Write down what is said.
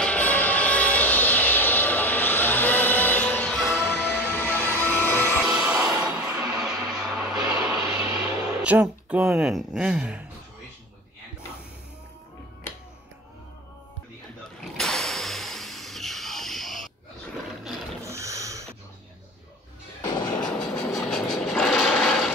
Jump Garden.